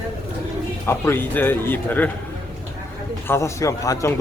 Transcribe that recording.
앞으로 이제 이 배를 5시간 반 정도.